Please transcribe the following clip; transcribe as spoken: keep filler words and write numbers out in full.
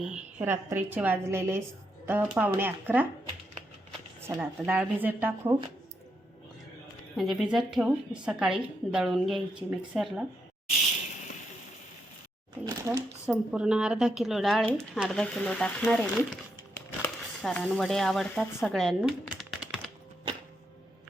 रात्रीचे वाजलेले तर पावणे अकरा. चला, आता डाळ भिजत टाकू, म्हणजे भिजत ठेवू, सकाळी दळून घ्यायची मिक्सरला. तर इथं संपूर्ण अर्धा किलो डाळ आहे, अर्धा किलो टाकणार आहे मी, कारण वडे आवडतात सगळ्यांना.